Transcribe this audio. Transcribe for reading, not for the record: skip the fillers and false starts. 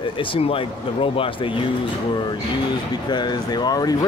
It seemed like the robots they used were used because they were already